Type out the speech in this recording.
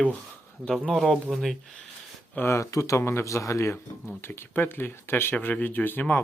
Давно роблений. Тут у мене взагалі, ну, такі петлі, теж я вже відео знімав.